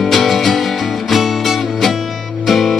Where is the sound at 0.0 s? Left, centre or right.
Centre.